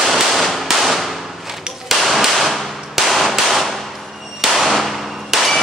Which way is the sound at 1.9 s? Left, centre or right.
Centre.